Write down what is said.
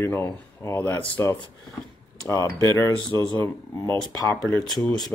You know, all that stuff. Bitters, those are most popular too, especially.